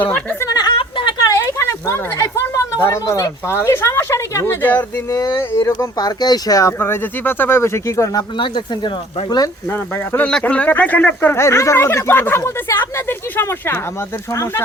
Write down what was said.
করতেছে মানে আপনারা কারা? এইখানে ফোন, এই ফোন বন্ধ করে বলছি। দাঁড়ান, দাঁড়ান, কি সমস্যা নাকি আপনাদের? রোজার দিনে এরকম পার্কে এসে আপনারা এই যে চিপা চাপায় বসে কি করেন? আপনি নাক দেখছেন কেন? খুলেন। না না ভাই, খুলেন না, খুলেন। ক্যামেরা করেন। এই রোজার মধ্যে কি আমরা এখানে কথা করতেছেন? বলতেছি, আপনাদের কি সমস্যা? আমাদের সমস্যা।